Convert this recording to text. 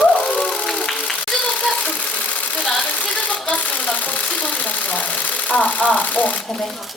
치즈 돈가스 좋지. 근데 나는 치즈 돈가스보다 고치돈이 더 좋아해. 아, 아, 오, 되네.